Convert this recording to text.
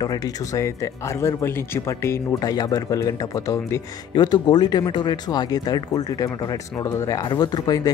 రేట్లు చూసైతే 60 రూపాయల నుంచి పట్టి 150 రూపాయల గంట పోతుంది. ಇವತ್ತು ಗೋಲ್ಡಿ ಟೊಮೆಟೊ ರೇಟ್ಸು ಹಾಗೆ third quality tomato rates ನೋಡೋದಾದ್ರೆ 60 ರೂಪಾಯಿಂದ.